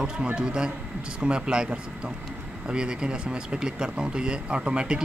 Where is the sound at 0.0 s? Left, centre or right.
Centre.